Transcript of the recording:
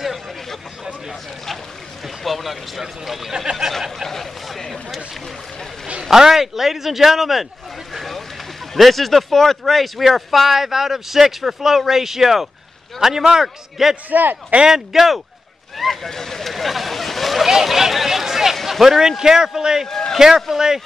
Well, we're not going to start. All right, ladies and gentlemen, this is the fourth race. We are 5 out of 6 for float ratio. On your marks, get set, and go. Put her in carefully, carefully.